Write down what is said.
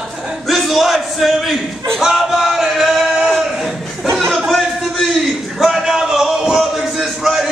This is life, Sammy. How about it, man? This is the place to be. Right now, the whole world exists right